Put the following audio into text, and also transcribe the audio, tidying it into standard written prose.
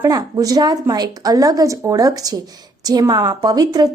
આપણા ગુજરાતમાં એક અલગ જ ઓળખ છે, જેમાં પવિત્ર.